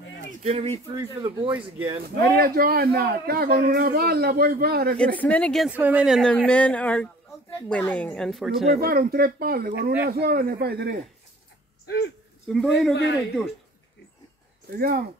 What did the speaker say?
It's gonna be three for the boys again. Maria Giovanna, qua con una palla puoi fare. It's men against women, and the men are winning, unfortunately. Non puoi Fare un tre palle, con una sola ne fai tre. Se indovino tiro giusto. Vediamo.